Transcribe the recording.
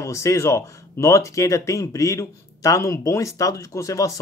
Vocês, ó, note que ainda tem brilho, tá num bom estado de conservação.